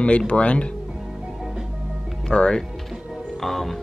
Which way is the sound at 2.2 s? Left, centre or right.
Left.